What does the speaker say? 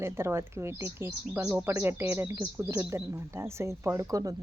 తర్వాతకి వీటికి లోపల కట్టేయడానికి కుదురుద్ది అనమాట. సో ఇది పడుకొని ఉంది.